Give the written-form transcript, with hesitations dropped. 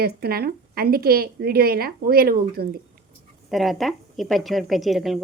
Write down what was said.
చేస్తున్నాను, అందుకే వీడియో ఇలా ఊయలు ఊగుతుంది. తర్వాత ఈ పచ్చిమిరపకాయ చీలికలను.